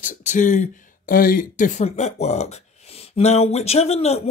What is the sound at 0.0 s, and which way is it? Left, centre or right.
Speech, left.